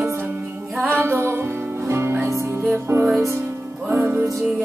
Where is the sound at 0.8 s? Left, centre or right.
Right.